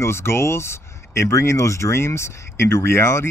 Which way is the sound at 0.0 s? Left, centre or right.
Left.